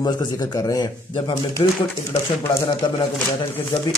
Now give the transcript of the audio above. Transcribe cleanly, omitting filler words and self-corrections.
का जिक्र कर रहे हैं। जब हमने बिल्कुल इंट्रोडक्शन पढ़ा था ना, तब मैंने आपको बताया था कि जब भी।